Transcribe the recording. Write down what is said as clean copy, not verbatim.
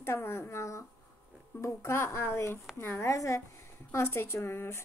Tamo je malo buka, ali nema veze. Ostavit ću vam još.